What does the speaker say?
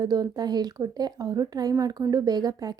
ಅಂತ ಹೇಳ್ಕೊಟ್ಟೆ. ಅವರು ಟ್ರೈ ಮಾಡಿಕೊಂಡು ಬೇಗ ಪ್ಯಾಕಿಂಗ್.